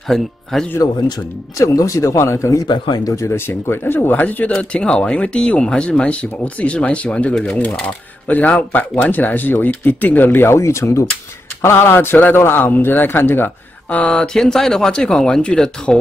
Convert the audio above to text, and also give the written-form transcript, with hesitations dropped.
还是觉得我很蠢。这种东西的话呢，可能100块你都觉得嫌贵，但是我还是觉得挺好玩，因为第一，我们还是蛮喜欢，我自己是蛮喜欢这个人物了啊，而且它玩起来是有一定的疗愈程度。好了好了，扯太多了啊，我们直接来看这个啊，天灾的话，这款玩具的头。